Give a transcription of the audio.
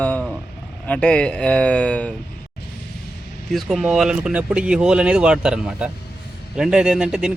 అంటే తీసుకొని పోవాలనుకున్నప్పుడు ఈ హోల్ అనేది వాడతారనమాట. రెండోది ఏంటంటే దీనికి.